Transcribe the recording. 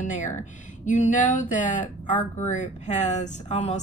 There. You know that our group has almost